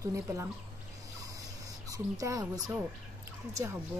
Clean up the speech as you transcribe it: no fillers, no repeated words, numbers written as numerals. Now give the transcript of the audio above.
নেপেলাম। চিন্তাই হৈ গৈছে অ', কি যে হ'ব।